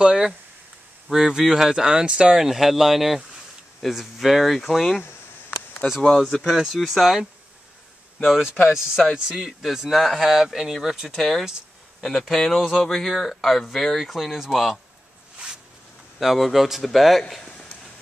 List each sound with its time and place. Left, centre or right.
0.0 s speech: centre
6.0 s speech: centre
8.3 s speech: centre
11.1 s speech: centre
15.3 s zipper: centre
16.2 s speech: centre
17.2 s a sound: centre